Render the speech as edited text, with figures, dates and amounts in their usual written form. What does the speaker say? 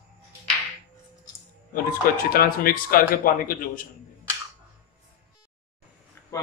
और इसको अच्छी तरह से मिक्स करके पानी को जोश आने देंगे।